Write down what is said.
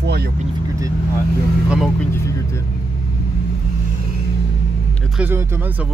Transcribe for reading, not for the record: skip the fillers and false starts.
Il n'y a aucune difficulté. Ouais. Il n'y a vraiment aucune difficulté. Et très honnêtement, ça vaut